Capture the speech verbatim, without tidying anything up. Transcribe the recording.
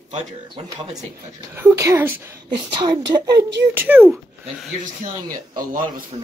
Fudger? When puppets ate Fudger? Who cares? It's time to end you too! Then you're just killing a lot of us for